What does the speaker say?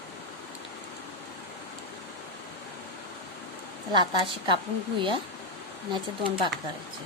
चला आता अशी कापून घेऊया आणि याचे दोन भाग करायचे.